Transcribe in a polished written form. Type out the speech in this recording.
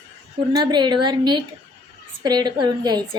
पूर्ण ब्रेडवर नीट स्प्रेड करून घ्यायचं.